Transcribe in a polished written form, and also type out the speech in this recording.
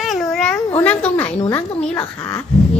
หนูนั่ง โอ้นั่งตรงไหนหนูนั่งตรงนี้เหรอคะ